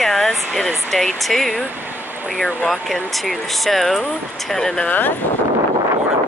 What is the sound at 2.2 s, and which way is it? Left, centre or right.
Speech, left.